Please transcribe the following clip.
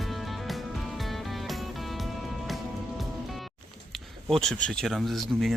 Oczy przecieram ze zdumienia.